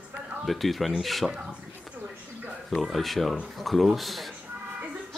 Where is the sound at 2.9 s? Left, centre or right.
Centre.